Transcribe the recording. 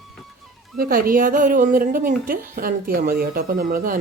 ഇത് കരിയാതെ ഒരു 1-2 മിനിറ്റ് അനത്തിയാൽ മതി കേട്ടോ. അപ്പോൾ നമ്മളത്.